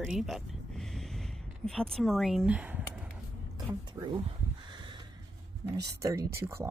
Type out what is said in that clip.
Pretty, but we've had some rain come through. There's 32 kilometers.